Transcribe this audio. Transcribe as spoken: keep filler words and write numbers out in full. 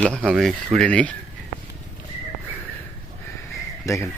আমি কুড়ে নিই। দেখেন।